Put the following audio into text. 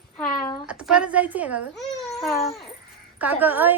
हा. आता परत जायचंय का ग? हा. का ग? अय.